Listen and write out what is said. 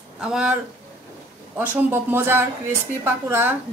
আমার অসম্ভব মজার ক্রিসপি পাকোড়া।